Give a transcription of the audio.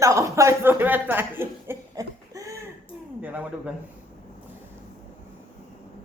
เต่าพลอยสวยแบบไหน เดี๋ยวเรามาดูกัน